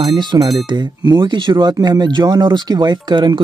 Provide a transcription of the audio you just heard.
कहानी सुना देते हैं। मूवी की शुरुआत में हमें जॉन और उसकी वाइफ करन को।